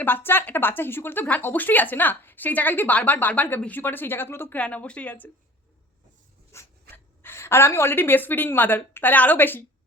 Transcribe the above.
একটা বাচ্চা হিসু করলে তো ঘ্রাণ অবশ্যই আছে না, সেই জায়গায় যদি বারবার বারবার হিসু করে সেই জায়গাগুলো তো ঘ্রাণ অবশ্যই আছে। আর আমি already breast feeding mother, তাহলে আরও বেশি।